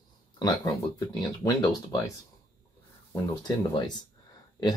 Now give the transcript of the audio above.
Not Chromebook, 15-inch Windows device. Windows 10 device. It